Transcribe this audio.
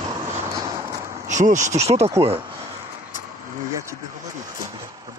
Что такое? Ну, я тебе говорю, что, блядь,